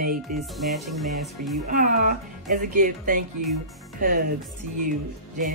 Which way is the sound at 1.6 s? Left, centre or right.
Right.